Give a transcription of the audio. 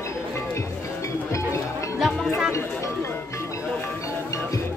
Long mong sang.